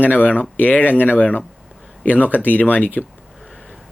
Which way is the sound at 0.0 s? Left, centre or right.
Left.